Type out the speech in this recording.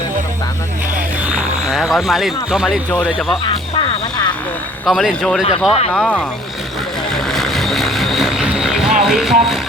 นะก็มาเล่นโชว์โดยเฉพาะ ป้ามันอาบอยู่ ก็มาเล่นโชว์โดยเฉพาะเนาะ 5 วิครับ